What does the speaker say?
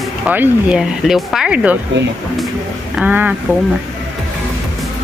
Olha, leopardo? Puma. Ah, puma.